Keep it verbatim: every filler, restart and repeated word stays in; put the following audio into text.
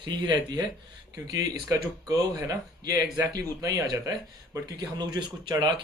Three ही रहती है, क्योंकि इसका जो कर्व है ना ये एग्जैक्टली उतना ही आ जाता है, बट क्योंकि हम लोग जो इसको चढ़ा के।